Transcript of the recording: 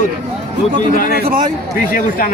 দুধ কত লিটার আছে ভাই? 20-21 টাকা।